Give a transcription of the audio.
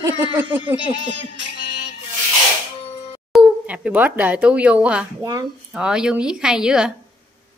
Happy birthday to you hả? Dạ. Rồi Dương viết hay dữ hả?